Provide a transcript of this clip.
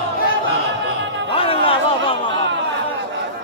वाह।